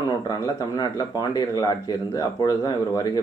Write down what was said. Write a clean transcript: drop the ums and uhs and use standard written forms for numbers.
நூற்றாண்டில் தமிழ்நாட்டில் பாண்டியர்கள் ஆட்சி இருந்து அப்பொழுதுதான் இவர் வருகை.